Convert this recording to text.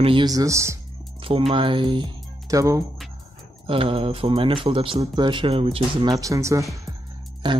I'm going to use this for my turbo, for manifold absolute pressure, which is a map sensor.